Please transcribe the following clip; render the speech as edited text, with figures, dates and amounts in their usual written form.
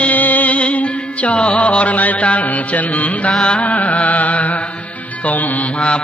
ចរណៃតាំងចិន្តាកុំហា។